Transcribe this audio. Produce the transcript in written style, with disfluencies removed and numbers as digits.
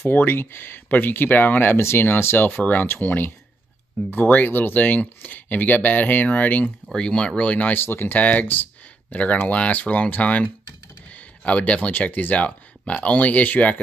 40, but if you keep an eye on it, I've been seeing it on sale for around 20. Great little thing. And if you got bad handwriting or you want really nice looking tags that are going to last for a long time, I would definitely check these out. My only issue I could